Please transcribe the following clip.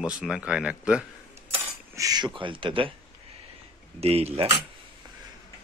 Olmasından kaynaklı şu kalitede değiller.